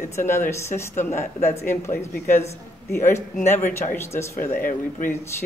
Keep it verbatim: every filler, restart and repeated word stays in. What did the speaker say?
It's another system that, that's in place because the earth never charged us for the air we breathe. She